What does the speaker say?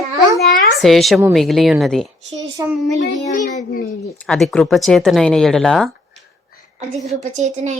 శేషము మిగిలియున్నది. శేషము మిగిలి ఉన్నది. అది కృపచేతనైన ఎడల, అది కృపచేతన.